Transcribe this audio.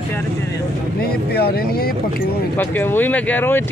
नहीं, ये प्यारे नहीं है, ये पके हुए हैं। पक्के, वही मैं कह रहा हूँ।